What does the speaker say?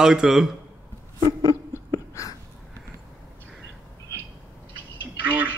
Auto. Broer.